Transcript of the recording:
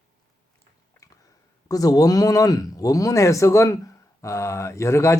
그래서 원문 해석은 여러 가지.